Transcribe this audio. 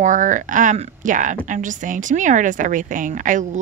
Yeah, I'm just saying, to me, art is everything. I